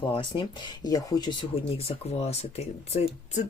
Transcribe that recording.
Класні. Я хочу сьогодні їх заквасити. Це